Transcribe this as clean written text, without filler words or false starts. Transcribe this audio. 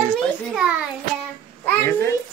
Spicy? Try. Yeah. Is it?